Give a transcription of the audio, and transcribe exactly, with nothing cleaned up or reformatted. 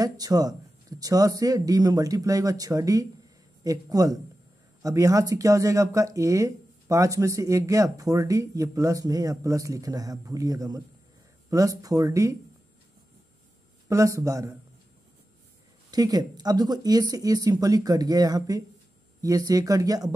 छः, तो छः से डी में मल्टीप्लाई हुआ छः डी इक्वल, अब यहाँ से क्या हो जाएगा आपका ए पाँच में से एक गया फोर डी, ये प्लस में है, यहाँ प्लस लिखना है, आप भूलिएगा मत, plus four D plus बारह, ठीक है। अब देखो ए से ए सिंपली कट गया, यहाँ पे ये से कट गया। अब।